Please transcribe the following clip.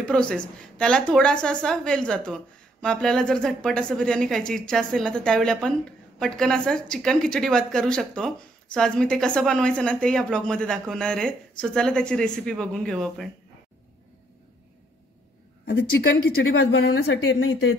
Process, त्याला थोडासा असा वेळ जातो. मग आपल्याला जर झटपट असं बिर्याणी खायची इच्छा असेल ना, तर त्यावेळी आपण पटकन असं चिकन खिचडी भात करू शकतो. सो आज मी ते कसं बनवायचं ना ते या ब्लॉगमध्ये दाखवणार आहे. सो चला त्याची रेसिपी बघून घेऊ आपण. आता चिकन खिचडी भात बनवण्यासाठी ना इथे.